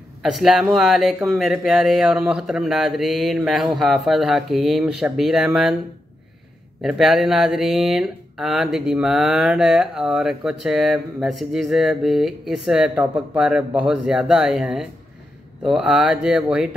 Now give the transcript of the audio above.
अस्सलामुअलैकुम मेरे प्यारे और मोहतरम नाज़रीन, मैं हूं हाफ़िज़ हकीम शब्बीर अहमद। मेरे प्यारे नाज़रीन, on the demand और कुछ मैसेजेस भी इस टॉपिक पर बहुत ज़्यादा आए हैं, तो आज वही।